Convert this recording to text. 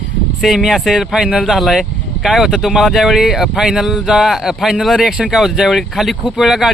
Semi असेल, final झालाय, काय होतं तुम्हाला ज्यावेळी फायनलला रिॲक्शन काय होतं, ज्यावेळी खाली खूप वेळा गाडी?